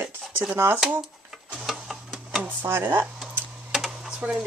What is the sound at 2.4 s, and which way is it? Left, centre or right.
Speech, right.